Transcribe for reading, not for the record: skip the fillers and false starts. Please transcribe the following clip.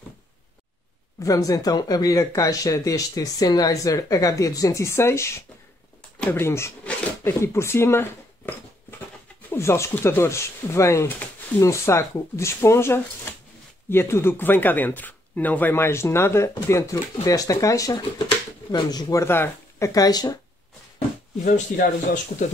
Vamos então abrir a caixa deste Sennheiser HD206. Abrimos aqui por cima. Os auscultadores vêm num saco de esponja e é tudo o que vem cá dentro. Não vem mais nada dentro desta caixa. Vamos guardar a caixa e vamos tirar os auscultadores.